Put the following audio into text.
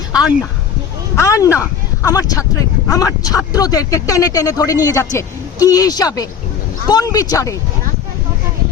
আর না, আর না, আমার ছাত্রদেরকে টেনে টেনে ধরে নিয়ে যাচ্ছে কি হিসাবে, কোন বিচারে?